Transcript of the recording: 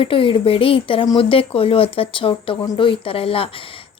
ಇಡಬೇಡಿ. ಈ ಥರ ಮುದ್ದೆ ಕೋಲು ಅಥವಾ ಚೌಟ್ ತೊಗೊಂಡು ಈ ಥರ ಎಲ್ಲ.